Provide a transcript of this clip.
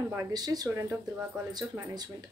I'm Bhagyashree, student of Dhruva College of Management.